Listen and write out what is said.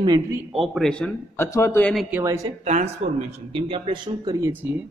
Elementary operation અથવા તો એને કહેવાય છે ટ્રાન્સફોર્મેશન. કેમ કે આપણે શું કરીએ છીએ?